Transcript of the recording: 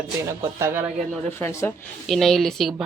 ಏನೋ ಗೊತ್ತಾಗಲಾಗ್ಯದ ನೋಡಿರಿ ಫ್ರೆಂಡ್ಸ್. ಇನ್ನು ಇಲ್ಲಿ.